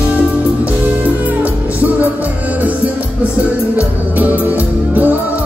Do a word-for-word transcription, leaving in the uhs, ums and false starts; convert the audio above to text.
Es una pena, siempre seguiré doliendo.